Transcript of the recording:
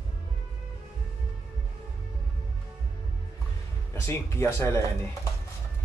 Ja sinkki ja seleeni.